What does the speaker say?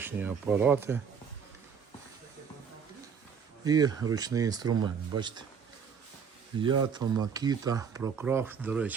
Апарати і ручний інструмент. Бачите? Ято, Макіта, Прокрафт, до речі.